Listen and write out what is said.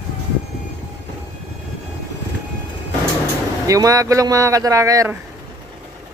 Yung mga gulong mga katracker.